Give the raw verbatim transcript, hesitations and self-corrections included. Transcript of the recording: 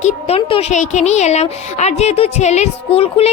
কীর্তন, তো সেইখানেই এলাম। আর যেহেতু ছেলের স্কুল খুলে।